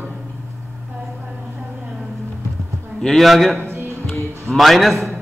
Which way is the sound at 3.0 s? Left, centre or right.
Centre.